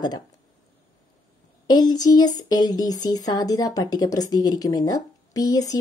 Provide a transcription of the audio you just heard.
LGS LDC സാധ്യതാ പട്ടിക പ്രസിദ്ധീകരിക്കുമെന്ന് PSC.